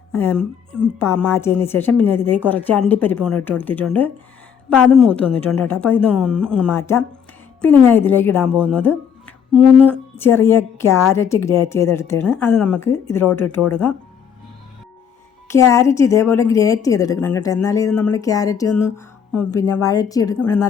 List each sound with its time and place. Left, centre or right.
0.1 s a woman's voice: centre
15.4 s a woman's voice: centre